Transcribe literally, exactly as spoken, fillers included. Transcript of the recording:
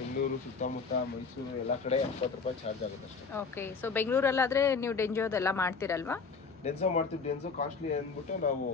ಬೆಂಗಳೂರು ಸುತ್ತಮುತ್ತ, ಮೈಸೂರು ಎಲ್ಲ ಕಡೆ ಎಪ್ಪತ್ತು ರೂಪಾಯಿ ಚಾರ್ಜ್ ಆಗುತ್ತೆ ಅಷ್ಟೇ. ಓಕೆ, ಸೊ ಬೆಂಗಳೂರಲ್ಲಾದರೆ ನೀವು ಡೆಂಜೋದೆಲ್ಲ ಮಾಡ್ತೀರಲ್ವಾ? ಡೆನ್ಸೋ ಮಾಡ್ತೀವಿ. ಡೆನ್ಸೋ ಕಾಸ್ಟ್ಲಿ ಅಂದ್ಬಿಟ್ಟು ನಾವು.